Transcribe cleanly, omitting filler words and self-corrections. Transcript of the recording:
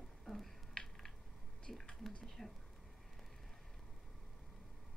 Og det kommer til sjov.